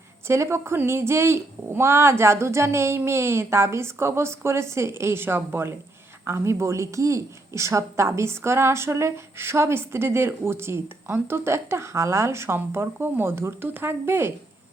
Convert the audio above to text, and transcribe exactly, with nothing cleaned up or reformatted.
ছেলেপক্ষ নিজেই উমা জাদু জানে এই মেয়ে, তাবিজ কবজ করেছে, এই সব বলে। আমি বলি কি, এসব তাবিজ করা আসলে সব স্ত্রীদের উচিত, অন্তত একটা হালাল সম্পর্ক মধুর তো থাকবে।